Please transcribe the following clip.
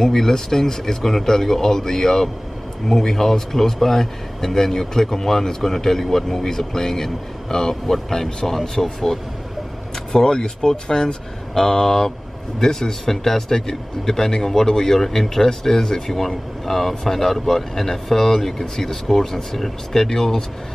Movie listings is going to tell you all the movie halls close by, and then you click on one, it's going to tell you what movies are playing and what time, so on and so forth. For all you sports fans, this is fantastic depending on whatever your interest is. If you want to find out about NFL, you can see the scores and schedules.